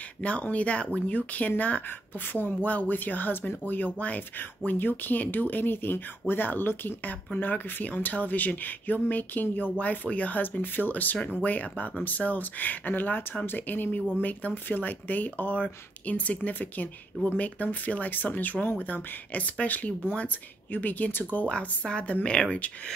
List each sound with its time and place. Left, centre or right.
0.2 s a woman's voice: left
7.3 s speech: left
10.4 s a woman's voice: left
21.5 s a woman's voice: centre